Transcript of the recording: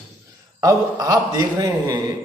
अब आप देख रहे हैं।